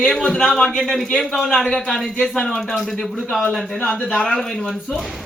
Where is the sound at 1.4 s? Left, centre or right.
Centre.